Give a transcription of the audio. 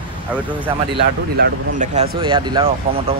আৰু এইটো হৈছে আমাৰ ডিলাৰটো। ডিলাৰটো প্ৰথম দেখাই আছোঁ। এয়া ডিলাৰ অসম অট'।